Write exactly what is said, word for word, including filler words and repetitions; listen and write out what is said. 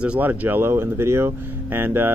There's a lot of Jello in the video, and uh,